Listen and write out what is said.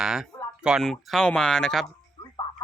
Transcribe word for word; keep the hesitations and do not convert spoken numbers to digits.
ก่อนเข้ามานะครับ